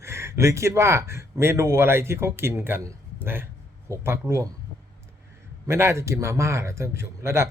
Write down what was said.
หรือคิดว่าเมนูอะไรที่เขากินกันนะหกพรรคร่วม ไม่น่าจะกินมาม่าหรอกท่านผู้ชม ระดับ